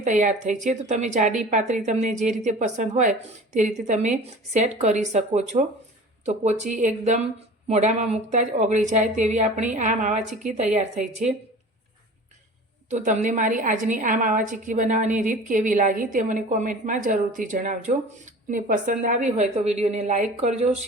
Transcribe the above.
તૈયાર થઈ છે. તો તમે જાડી, પાતળી, તમને જે રીતે પસંદ હોય તે રીતે તમે સેટ કરી શકો છો. તો પોચી એકદમ મોઢામાં મૂકતા જ ઓગળી જાય તેવી આપણી આ માવા ચીક્કી તૈયાર થઈ છે. તો તમને મારી આજની આ માવા ચીક્કી બનાવવાની રીત કેવી લાગી તે મને કોમેન્ટમાં જરૂરથી જણાવજો અને પસંદ આવી હોય તો વિડીયોને લાઇક કરજો.